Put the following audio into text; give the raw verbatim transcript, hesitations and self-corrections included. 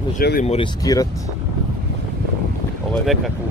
Ne želimo riskirat ovaj, nekakvu.